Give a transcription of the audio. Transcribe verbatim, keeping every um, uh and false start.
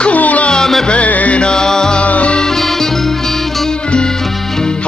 Cu la me pena.